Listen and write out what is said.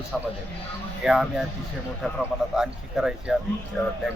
दिवसामध्ये हे आम्ही अतिशय मोठ्या प्रमाणात आणखी करायची आम्ही प्लॅन.